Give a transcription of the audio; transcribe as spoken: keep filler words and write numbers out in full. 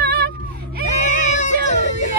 Into